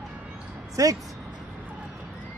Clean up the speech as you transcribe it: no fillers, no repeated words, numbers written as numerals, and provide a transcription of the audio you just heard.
6.